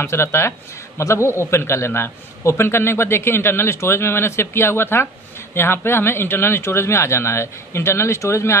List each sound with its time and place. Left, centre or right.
0.0 s a man's voice: left